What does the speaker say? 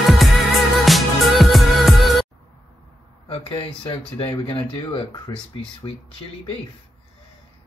Okay, so today we're going to do a crispy sweet chili beef.